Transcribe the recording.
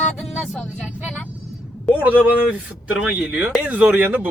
Adın nasıl olacak falan. Orada bana bir fıttırma geliyor. En zor yanı bu.